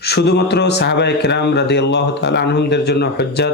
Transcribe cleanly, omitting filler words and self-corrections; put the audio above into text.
শুধুমাত্র সাহাবায়ে কেরাম রাদিয়াল্লাহু তাআলা আনহুমদের জন্য হুজ্জাত।